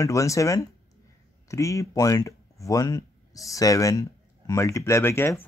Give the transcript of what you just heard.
17, 3.17 multiply by क्या है?